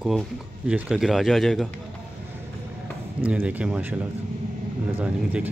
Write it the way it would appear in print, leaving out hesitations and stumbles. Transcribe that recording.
को ये इसका गराज आ जाएगा। ये देखें माशाल्लाह डिज़ाइनिंग देखें।